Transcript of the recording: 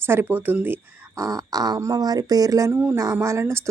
సరిపోతుంది. ఆ అమ్మవారి పేర్లను, నామాలను.